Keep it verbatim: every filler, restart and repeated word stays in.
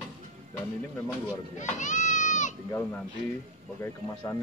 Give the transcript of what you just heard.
Dan ini memang luar biasa. Nah, tinggal nanti bagai kemasannya.